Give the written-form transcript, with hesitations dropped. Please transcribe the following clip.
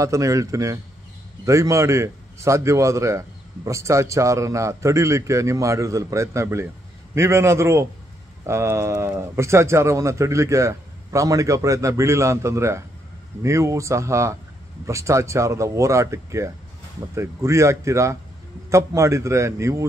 ಮಾತನ್ನು ಹೇಳ್ತೀನಿ, ದಯಮಾಡಿ ಸಾಧ್ಯವಾದರೆ ಭ್ರಷ್ಟಾಚಾರನ ತಡಿಲಿಕ್ಕೆ ನಿಮ್ಮ ಆಡಳಿತದಲ್ಲಿ ಪ್ರಯತ್ನ ಬೀಳಿ. ನೀವೇನಾದರೂ ಭ್ರಷ್ಟಾಚಾರವನ್ನು ತಡಿಲಿಕ್ಕೆ ಪ್ರಾಮಾಣಿಕ ಪ್ರಯತ್ನ ಬೀಳಿಲ್ಲ ಅಂತಂದರೆ ನೀವು ಸಹ ಭ್ರಷ್ಟಾಚಾರದ ಹೋರಾಟಕ್ಕೆ ಮತ್ತು ಗುರಿಯಾಗ್ತೀರಾ. ತಪ್ಪು ಮಾಡಿದರೆ ನೀವು.